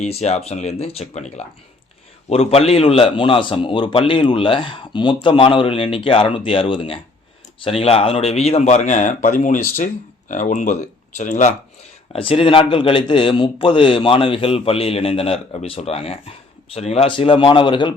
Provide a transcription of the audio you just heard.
ஈஸியாக ஆப்ஷன்லேருந்து செக் பண்ணிக்கலாம். ஒரு பள்ளியில் உள்ள மூணாவது சம், ஒரு பள்ளியில் உள்ள மொத்த மாணவர்களின் எண்ணிக்கை 660ங்க. சரிங்களா? அதனுடைய விகிதம் பாருங்கள், 13:9. சரிங்களா? சிறிது நாட்கள் கழித்து 30 மாணவிகள் பள்ளியில் இணைந்தனர் அப்படி சொல்கிறாங்க. சரிங்களா? சில மாணவர்கள்